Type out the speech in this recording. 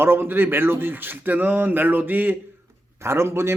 여러분들이 멜로디 칠 때는 멜로디 다른 분이.